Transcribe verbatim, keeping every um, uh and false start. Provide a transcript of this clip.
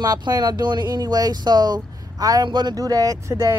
I plan on doing it anyway, so I am gonna do that today.